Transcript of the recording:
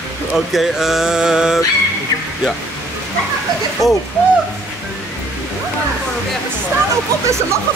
Oké, ja. Oh. Ze staan ook op en ze lachen.